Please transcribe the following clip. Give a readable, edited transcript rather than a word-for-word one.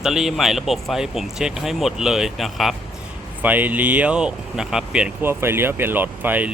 ตเตอรี่ใหม่ระบบไฟผมเช็คให้หมดเลยนะครับ ไฟเลี้ยวนะครับ เปลี่ยนขั้วไฟเลี้ยวเปลี่ยนหลอดไฟ